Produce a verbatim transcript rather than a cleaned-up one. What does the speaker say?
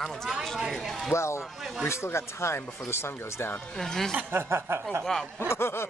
Well, we've still got time before the sun goes down. Mm-hmm. Oh, wow.